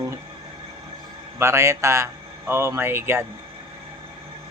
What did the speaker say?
Bareta. Oh my God.